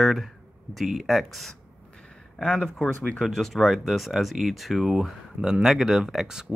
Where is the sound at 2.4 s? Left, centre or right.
Centre.